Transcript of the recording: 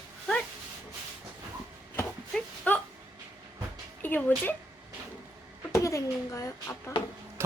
헛! 헛! 어? 이게 뭐지? 어떻게 된 건가요, 아빠?